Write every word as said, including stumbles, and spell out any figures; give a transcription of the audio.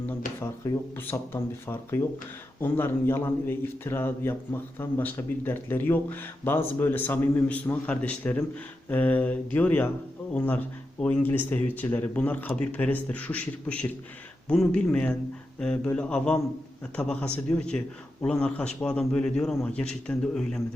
Bir farkı yok. Bu saptan bir farkı yok. Onların yalan ve iftira yapmaktan başka bir dertleri yok. Bazı böyle samimi Müslüman kardeşlerim e, diyor ya, onlar o İngiliz tevhidçileri, bunlar kabirperesttir, şu şirk bu şirk. Bunu bilmeyen e, böyle avam tabakası diyor ki ulan arkadaş bu adam böyle diyor ama gerçekten de öyle midir?